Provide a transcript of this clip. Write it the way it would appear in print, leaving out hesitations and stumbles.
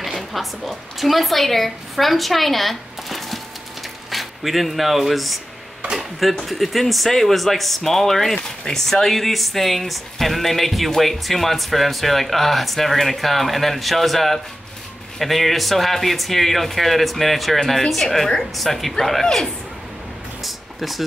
Impossible. 2 months later, from China. We didn't know it was, it didn't say it was like small or anything. They sell you these things and then they make you wait 2 months for them, so you're like, oh, it's never gonna come. And then it shows up and then you're just so happy it's here, you don't care that it's miniature and that it's a sucky product. Look at this. This is